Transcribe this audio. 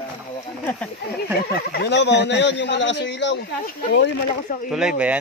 Yun o, mauna yun, yung malakas yung ilaw. Oo, yung malakas ang ilaw. Tulay ba yan?